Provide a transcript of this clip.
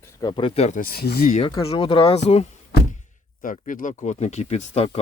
Така притертість є, кажу одразу. Так, підлокотники, підстаканники.